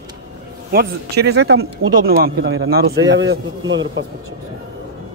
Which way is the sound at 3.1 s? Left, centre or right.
Right.